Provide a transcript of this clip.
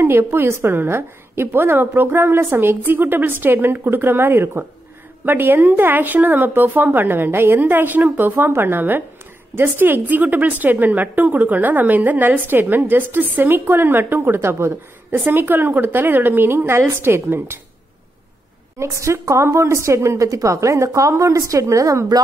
எப்போ யூஸ் பண்ணணும்னா, இப்போ நம்ம ப்ரோக்ராம்ல some executable statement கொடுக்குற மாதிரி இருக்கும். பட் எந்த ஆக்ஷனும் நம்ம பெர்ஃபார்ம் பண்ண வேண்டாம். எந்த ஆக்ஷனும் பெர்ஃபார்ம் பண்ணாம just executable statement மட்டும் கொடுக்கணும்னா நம்ம இந்த நல் statement just semicolon மட்டும் கொடுத்தா போதும். இந்த செமிகோலன் கொடுத்தாலே இதோட meaning null statement. Next compound statement பத்தி பார்க்கலாம். இந்த காம்பவுண்ட் ஸ்டேட்மெண்ட் நம்ம